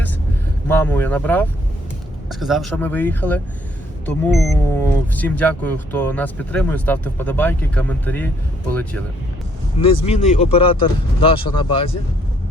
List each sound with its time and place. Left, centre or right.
0.7 s speech: centre
9.7 s speech: centre